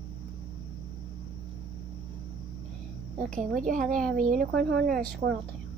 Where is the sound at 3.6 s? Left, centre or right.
Right.